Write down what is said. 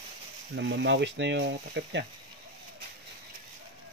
Namamawis na yung takip niya.